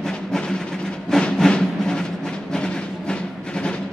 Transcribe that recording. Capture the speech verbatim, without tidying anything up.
(no speech)